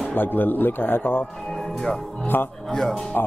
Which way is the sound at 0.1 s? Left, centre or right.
Left.